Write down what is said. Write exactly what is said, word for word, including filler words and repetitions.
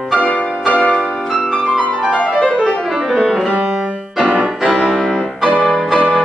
(no speech)